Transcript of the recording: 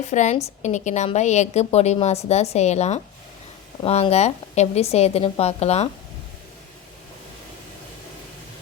Friends, இன்றைக்கி நம்ம egg பொடி மாசு தான் செய்யலாம். வாங்க எப்படி செய்யுதுன்னு பார்க்கலாம்.